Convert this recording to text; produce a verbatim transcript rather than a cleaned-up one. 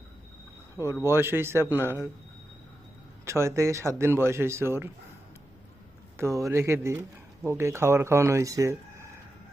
ওর বয়স হয়েছে আপনার ছয় থেকে সাত দিন বয়স হয়েছে ওর। তো রেখে দিই, ওকে খাবার খাওয়ানো হয়েছে।